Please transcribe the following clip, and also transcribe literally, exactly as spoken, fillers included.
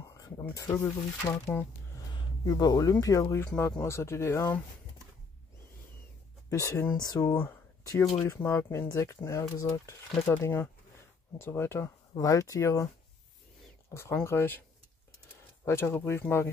Fängt an mit Vögelbriefmarken, über Olympiabriefmarken aus der D D R bis hin zu Tierbriefmarken, Insekten eher gesagt, Schmetterlinge und so weiter, Waldtiere aus Frankreich, weitere Briefmarken.